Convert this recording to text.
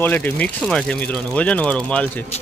Quality મિક્સમાં છે મિત્રો, અને વજનવાળો માલ છે.